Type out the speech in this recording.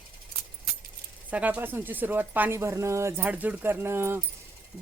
सकाळपासूनची सुरुवात पाणी भरणं, झाडझूड करणं.